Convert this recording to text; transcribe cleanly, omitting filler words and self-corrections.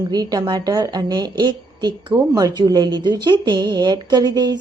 ડુંગળી, ટમાટર અને એક તીખું મરચું લઈ લીધું છે, તે એડ કરી દઈશું.